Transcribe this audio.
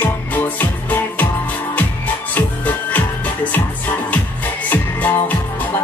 Mùa xuân ghé qua, ruộng bậc thang từ xa xa, rừng đào hoa.